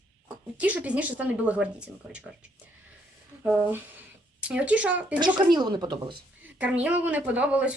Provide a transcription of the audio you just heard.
Ті, що пізніше стануть білогвардійцями, коротше кажучи. І от ті, що пізніше А що Корнілову не подобалось? Корнілову не подобалось.